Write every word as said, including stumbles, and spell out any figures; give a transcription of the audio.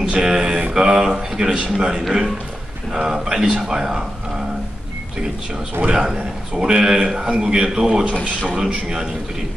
문제가 해결의 실마리를 아, 빨리 잡아야 아, 되겠죠. 그래서 올해 안에. 그래서 올해 한국에도 정치적으로는 중요한 일들이.